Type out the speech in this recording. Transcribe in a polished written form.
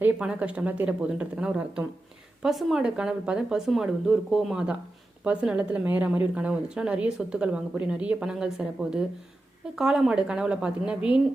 நிறைய பண கஷ்டம்லாம் தீரப்போகுதுன்றதுக்கான ஒரு அர்த்தம். பசுமாடு கனவு பார்த்தா பசுமாடு வந்து ஒரு கோமாதான். பசு நிலத்தில் மேயிற மாதிரி ஒரு கனவு வந்துச்சுன்னா நிறைய சொத்துக்கள் வாங்க போகிறீங்க, நிறைய பணங்கள் சேரப்போகுது. காளமாடு கனவுல பார்த்தீங்கன்னா வீண்